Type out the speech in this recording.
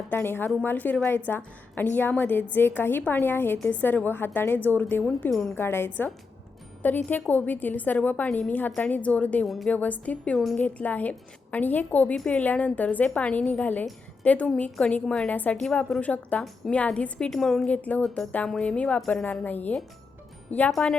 हाताने हा रुमाल फिरवायचा आणि यामध्ये जे काही पाणी आहे ते सर्व हाताने जोर देऊन पिळून काढायचं. तर इथे कोबीतील सर्व पाणी मी हाताने जोर देऊन व्यवस्थित पिळून घेतलं आहे आणि हे कोबी पिळल्यानंतर जे पाणी निघाले ते तुम्ही कणिक मळण्यासाठी वापरू शकता. मी आधीच पीठ मळून घेतलं होतं, त्यामुळे मी वापरणार नाहीये. या पाण्याने.